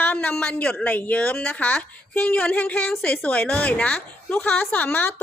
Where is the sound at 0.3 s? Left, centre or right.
Centre.